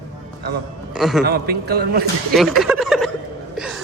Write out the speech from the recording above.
આમાં pink colour મળે. Pink.